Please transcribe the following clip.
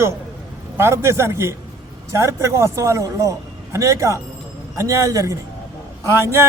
భారతదేశానికి చారిత్రక వాస్తవాలలో అనేక అన్యాయాలు జరిగినాయి. ఆ అన్యాయ